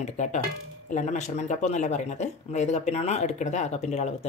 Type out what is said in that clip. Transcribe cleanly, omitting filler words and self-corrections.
എടുക്കുക കേട്ടോ. അല്ലാണ്ട് മെഷർമെൻറ്റ് കപ്പൊന്നുമല്ല പറയുന്നത്. നമ്മൾ ഏത് കപ്പിനാണോ എടുക്കുന്നത് ആ കപ്പിന്റെ ഒരു അളവ്.